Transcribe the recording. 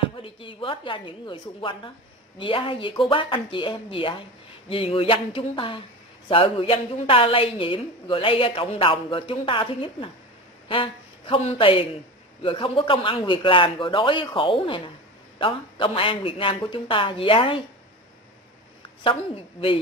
Phải đi truy vết ra những người xung quanh đó. Vì ai vậy cô bác anh chị em? Vì ai? Vì người dân chúng ta. Sợ người dân chúng ta lây nhiễm rồi lây ra cộng đồng, rồi chúng ta thứ nhất nè ha, không tiền, rồi không có công ăn việc làm, rồi đói khổ này nè. Đó, công an Việt Nam của chúng ta vì ai? Sống vì.